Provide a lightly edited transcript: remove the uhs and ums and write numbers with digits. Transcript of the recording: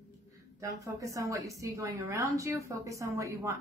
Don't focus on what you see going around you. Focus on what you want.